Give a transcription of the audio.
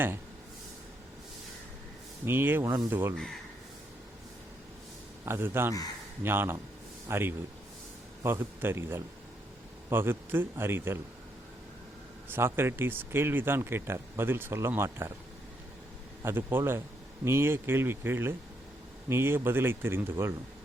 நீயே உணர்ந்து கொள். அதுதான் ஞானம், அறிவு, பகுத்தறிதல், பகுத்து அறிதல். சாக்ரடீஸ் கேள்விதான் கேட்டார், பதில் சொல்ல மாட்டார். அதுபோல நீயே கேள்வி கேளு, நீயே பதிலை தெரிந்து கொள்.